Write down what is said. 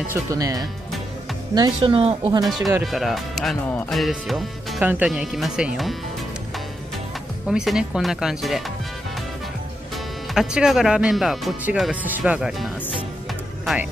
ちょっとね、内緒のお話があるから、あれですよ。カウンターには行きませんよ。お店ね、こんな感じで。あっち側がラーメンバー、こっち側が寿司バーがあります。はい。